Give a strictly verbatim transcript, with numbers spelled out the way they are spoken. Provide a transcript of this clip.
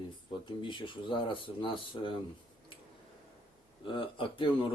Тим більше, що зараз в нас е, е, активно.